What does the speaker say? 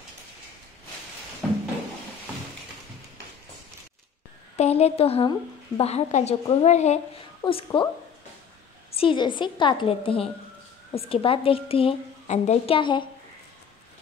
पहले तो हम बाहर का जो कवर है उसको सीजर से काट लेते हैं, उसके बाद देखते हैं अंदर क्या है।